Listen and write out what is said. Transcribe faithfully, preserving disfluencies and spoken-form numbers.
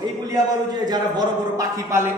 এইগুলি আবার ওই যে যারা বড় বড় পাখি পালে।